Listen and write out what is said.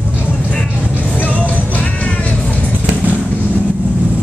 Going out with your wife.